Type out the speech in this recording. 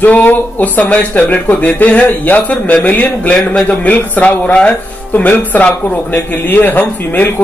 जो उस समय इस टेबलेट को देते हैं, या फिर मैमेलियन ग्लैंड में जब मिल्क स्राव हो रहा है तो मिल्क स्राव को रोकने के लिए हम फीमेल को